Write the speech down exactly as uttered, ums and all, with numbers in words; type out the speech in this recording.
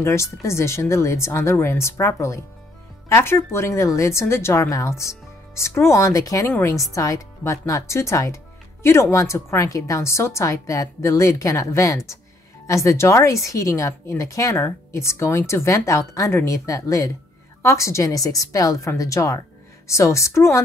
Fingers to position the lids on the rims properly. After putting the lids on the jar mouths, screw on the canning rings tight but not too tight. You don't want to crank it down so tight that the lid cannot vent. As the jar is heating up in the canner, it's going to vent out underneath that lid. Oxygen is expelled from the jar. So screw on